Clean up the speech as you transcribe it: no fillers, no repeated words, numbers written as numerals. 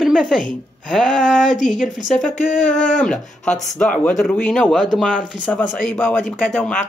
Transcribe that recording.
المفاهيم. هذه هي الفلسفة كاملة. هاد الصداع وهاد الروينه وهاد ما الفلسفة صعيبة وهادي كذا.